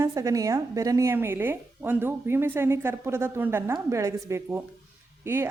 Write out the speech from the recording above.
ಸಗಣಿಯ ಬೆರಣಿಯ ಮೇಲೆ ಒಂದು ಭೀಮಸೇನಿ ಕರ್ಪೂರದ ತುಂಡನ್ನು ಬೆಳಗಿಸಬೇಕು. ಈ.